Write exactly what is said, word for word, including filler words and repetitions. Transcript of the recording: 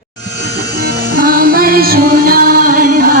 আমার সোনার।